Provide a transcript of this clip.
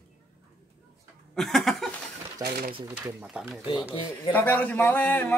Cale sing gede matane. Iki Tapi harus dimale.